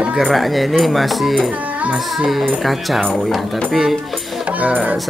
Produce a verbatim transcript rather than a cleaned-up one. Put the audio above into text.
Geraknya ini masih masih kacau ya, tapi eh,